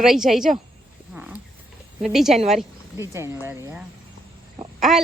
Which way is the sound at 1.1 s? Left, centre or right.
Centre.